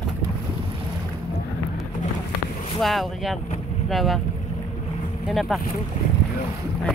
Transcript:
Waouh, regarde, là-bas. Il y en a partout. Ouais.